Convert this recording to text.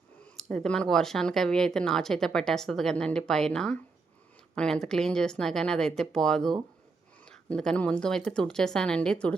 అయితే మనకు వర్షానికి అవి అయితే నాచు అయితే పట్టేస్తుంది కదండి పైన, మనం ఎంత క్లీన్ చేసినా కానీ అదైతే పోదు. అందుకని ముందు అయితే తుడిచేసానండి.